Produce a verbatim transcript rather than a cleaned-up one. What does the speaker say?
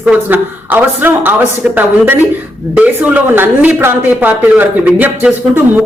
చేసుకోవాల్సిన అవసరం, ఆవశ్యకత ఉందని దేశంలో ఉన్న అన్ని ప్రాంతీయ పార్టీల వారికి విజ్ఞప్తి చేసుకుంటూ.